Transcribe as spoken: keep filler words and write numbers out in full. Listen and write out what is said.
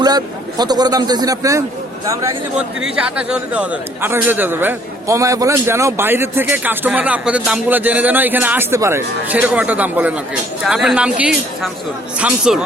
কত করে দাম চাইছেন আপনি? দাম রাখছি বত্রিশ, আঠাশ হলে দেওয়া যাবে। আঠাশ হাজার দেওয়া যাবে। কমায় বলেন যেন বাইরে থেকে কাস্টমাররা আপনাদের দামগুলো জেনে যেন এখানে আসতে পারে, সেরকম একটা দাম বলেন আর কি। আপনার নাম কি? শামসুল। শামসুল।